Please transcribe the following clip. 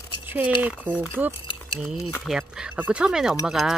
최고급 이 배합. 갖고 처음에는 엄마가